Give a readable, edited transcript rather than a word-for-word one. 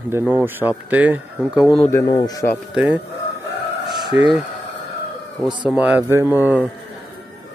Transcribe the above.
De 97, încă unul de 97 și o să mai avem.